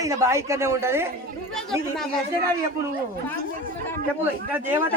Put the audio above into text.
ఇలా బావి ఇక్కడనే ఉంటది. నీకు చెప్పు, నువ్వు చెప్పు. ఇక్కడ దేవత.